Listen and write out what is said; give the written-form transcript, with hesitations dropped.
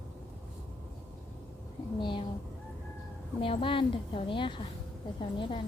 แมว แมวบ้านแถวๆนี้ค่ะแถวๆนี้แหละ